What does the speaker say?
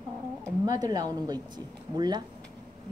어, 엄마들 나오는 거 있지. 몰라?